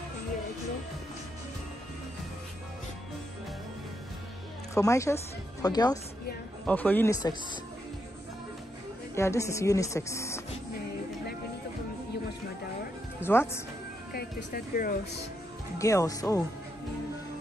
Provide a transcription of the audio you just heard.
En hier ook nog. Voor meisjes? For girls? Ja. Or for unisex? Yeah, this is unisex. Nee, dat lijkt me niet op een jongensmodel hoor. Is what? Kijk, er staat girls. Girls, oh.